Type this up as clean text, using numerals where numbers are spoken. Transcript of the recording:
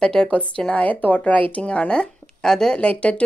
ക്വസ്റ്റ്യനായ thought writing ആണ്. അത് letter to